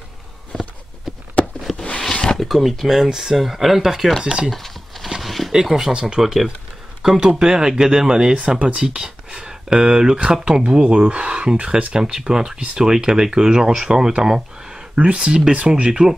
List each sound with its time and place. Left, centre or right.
0.5 s walk: centre
1.1 s a sound: centre
1.8 s a sound: centre
2.4 s speech: centre
4.5 s a sound: centre
5.5 s speech: centre
6.2 s speech: centre
7.2 s speech: centre
15.0 s speech: right